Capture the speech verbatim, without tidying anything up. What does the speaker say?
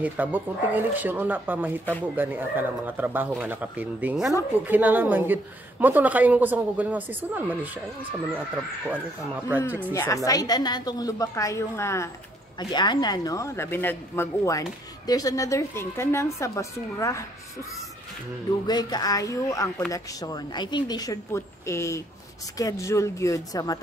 Mahitabo kung ting eleksyon una pa mahitabo gani ang kanang mga trabaho nga nakapending. Ano po kinahanglan man gyud mo to nakaingon ko sa akong Google nga seasonal man ni siya. Ay, unsa man ni ang trabaho kuan ang mga project Mm, yeah, seasonal. Aside ana atong lubak kayo nga agiana, no, labi nag mag-uwan, there's another thing kanang sa basura. Sus, dugay kaayo ang collection. I think they should put a schedule gyud sa.